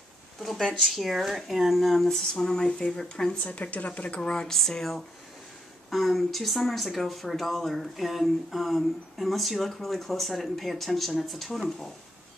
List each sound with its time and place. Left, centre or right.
0.4 s speech: centre
3.4 s speech: left
4.2 s speech: centre